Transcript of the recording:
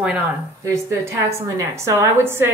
Going on. There's the attacks on the neck. So I would say.